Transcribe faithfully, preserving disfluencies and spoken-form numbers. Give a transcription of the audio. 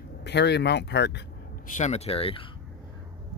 Perry Mount Park Cemetery.